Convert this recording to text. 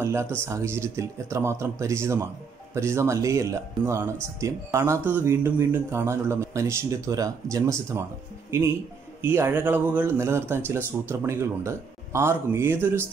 അല്ലാത്ത സാഹചര്യത്തിൽ എത്രമാത്രം പരിചിതമാണ്. പരിചിതമല്ലേയല്ല എന്നതാണ് സത്യം. കാണാത്തത് വീണ്ടും വീണ്ടും കാണാനുള്ള മനുഷ്യന്റെ ത്വര ജന്മസിദ്ധമാണ്. ഇനി ഈ അഴകളവുകൾ നിലനിർത്താൻ ചില സൂത്രപ്പണികളുണ്ട്. ആർക്കും ഏതൊരു